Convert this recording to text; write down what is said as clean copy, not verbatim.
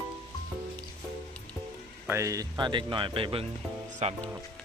ไปพาเด็กหน่อยไปเบิ่งสัตว์ครับ